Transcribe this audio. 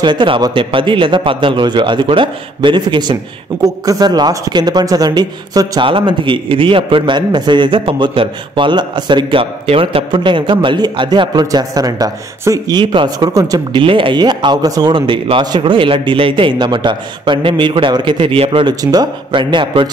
అయితే రాబోతున్నాయి 10 లేదా 14 రోజులు, అది కూడా వెరిఫికేషన్. ఇంకొకసారి లాస్ట్ కింద పాయింట్ చదవండి. సో చాలా మందికి రీ upload man message అయితే పంపుతున్నారు. వాళ్ళు సరిగ్గా ఏమైనా తప్పు ఉంటే కనుక మళ్ళీ అదే అప్లోడ్ చేస్తారంట. సో ఈ ప్రాసెస్ కూడా కొంచెం డిలే అయ్యే అవకాశం కూడా ఉంది. లాస్ట్ ఇయర్ కూడా ఇలా డిలే అయితే అయిందన్నమాట. వెంటనే మీరు కూడా ఎవరికైతే రీ అప్లోడ్ వచ్చిందో వెంటనే అప్లోడ్.